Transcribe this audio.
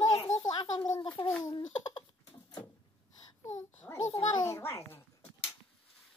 Is busy assembling the swing. Busy Daddy. Wires in it.